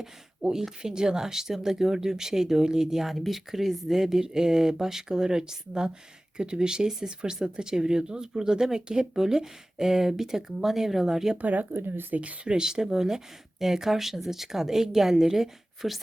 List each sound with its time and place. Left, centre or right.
0.4 s speech: right
11.3 s speech: right
11.7 s speech: right
12.5 s speech: centre